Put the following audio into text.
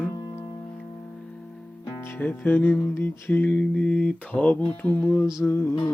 Kefenim dikildi, tabutum hazır.